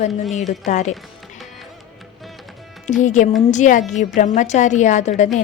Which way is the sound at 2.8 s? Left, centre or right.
Left.